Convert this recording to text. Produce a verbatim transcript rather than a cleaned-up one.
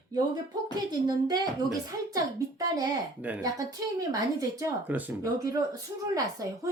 여기 포켓 있는데 여기 네. 살짝 밑단에 네네. 약간 트임이 많이 됐죠? 그렇습니다. 여기로 술을 놨어요.